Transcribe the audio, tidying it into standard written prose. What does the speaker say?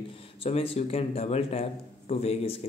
So means you can double tap to wake screen.